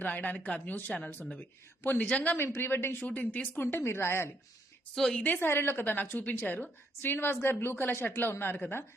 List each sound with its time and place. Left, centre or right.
0.0 s speech: left
0.9 s speech: centre
1.4 s a woman's voice: left
2.0 s speech: centre
2.4 s a woman's voice: left
3.6 s a woman's voice: left
5.2 s a woman's voice: left